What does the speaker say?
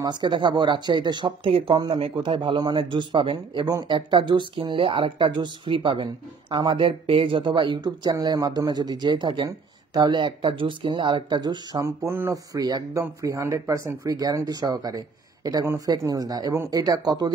আজকে দেখাবো রাজশাহীতে সব থেকে কম দামে কোথায় ভালো মানের জুস পাবেন এবং একটা জুস কিনলে আরেকটা জুস ফ্রি পাবেন। আমাদের পেজ অথবা ইউটিউব চ্যানেলের মাধ্যমে যদি যেয়ে থাকেন তাহলে একটা জুস কিনলে আরেকটা জুস সম্পূর্ণ ফ্রি, একদম free, 100% free guarantee সহকারে। এটা কোনো ফেক নিউজ না। এবং এটা কতদিন